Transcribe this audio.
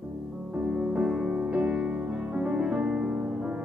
(no speech)